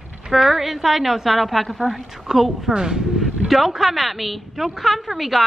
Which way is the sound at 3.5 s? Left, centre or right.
Centre.